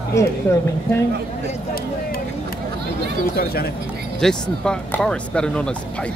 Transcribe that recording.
8 serving 10. Jason Forrest, better known as Pipe.